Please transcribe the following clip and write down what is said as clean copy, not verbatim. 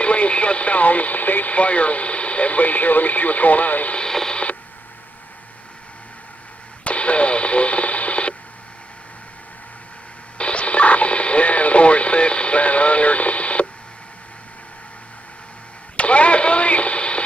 Lane shut down, state fire. Everybody's here. Let me see what's going on. 946 900. Bye, Billy.